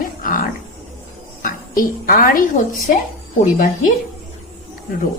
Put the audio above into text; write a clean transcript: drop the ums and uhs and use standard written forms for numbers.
আর I. এই আরই হচ্ছে পরিবাহীর রোধ।